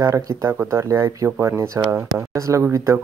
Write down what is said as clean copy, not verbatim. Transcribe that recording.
11 किताको दरले आइपिओ पर्नेछ। यस लघुवित्त।